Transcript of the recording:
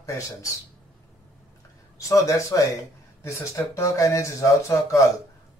Patients. So that's why this streptokinase is also called